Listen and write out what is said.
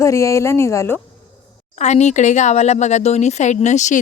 घरी यायला निघालो. आणि इकडे गावाला बघा दोन्ही साईडनं.